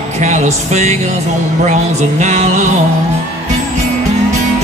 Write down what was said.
Callous fingers on bronze and nylon.